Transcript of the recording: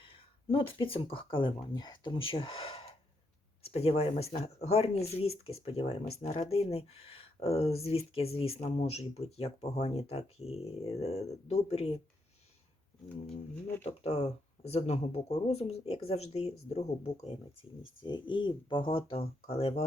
Ну, от в підсумках коливання, тому що сподіваємось на гарні звістки, сподіваємось на родини. Звістки, звісно, можуть бути як погані, так і добрі. Ну, тобто, з одного боку розум, як завжди, з другого боку емоційність. І багато коливань.